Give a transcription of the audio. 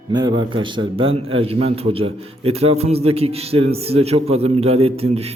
Merhaba arkadaşlar, ben Ercüment Hoca. Etrafınızdaki kişilerin size çok fazla müdahale ettiğini